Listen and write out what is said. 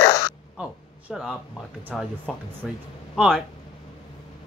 Oh, shut up, Makuta, you fucking freak. Alright.